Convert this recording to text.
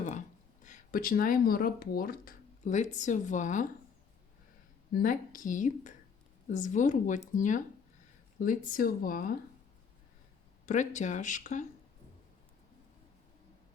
Починаємо рапорт, лицьова, накид, зворотня, лицьова, протяжка.